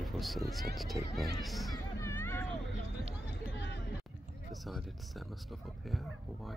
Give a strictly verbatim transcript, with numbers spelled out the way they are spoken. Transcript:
Beautiful sunset to take place. Decided to set my stuff up here. Why?